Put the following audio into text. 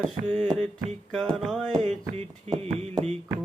ঠিকানায় চিঠি লিখো।